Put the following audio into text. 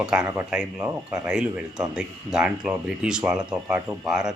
ఒకానొక టైంలో ఒక రైలు వెళ్తోంది. దాంట్లో బ్రిటిష్ వాళ్ళతో పాటు భారత్.